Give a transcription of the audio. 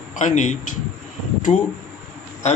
I need 2.